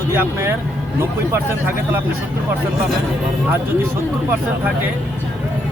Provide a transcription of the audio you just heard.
যদি আপনার 90% থাকে তাহলে আপনি 70% পাবেন, আর যদি 70% থাকে।